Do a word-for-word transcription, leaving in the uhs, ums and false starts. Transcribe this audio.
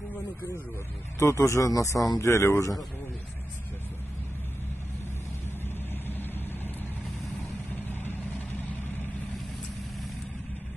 Тут уже на самом деле уже.